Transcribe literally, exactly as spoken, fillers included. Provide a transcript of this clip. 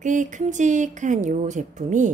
꽤 큼직한 요 제품이.